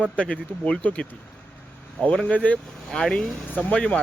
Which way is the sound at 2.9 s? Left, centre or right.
Centre.